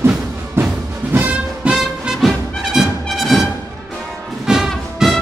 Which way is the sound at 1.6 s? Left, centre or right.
Centre.